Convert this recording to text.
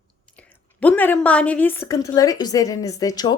Bunların manevi sıkıntıları üzerinizde çok.